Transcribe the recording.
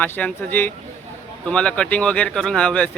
माशांचं जी तुम्हाला कटिंग वगैरे करून हवे असेल.